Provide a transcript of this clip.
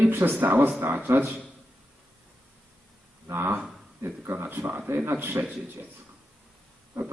I przestało starczać nie tylko na czwarte, i na trzecie dziecko. No.